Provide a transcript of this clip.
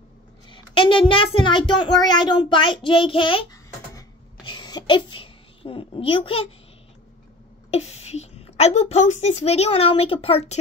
And then Ness and I don't worry, I don't bite, JK. If you can, if I will post this video and I'll make a part 2.